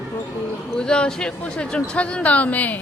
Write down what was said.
그리고 의자 쉴 곳을 좀 찾은 다음에.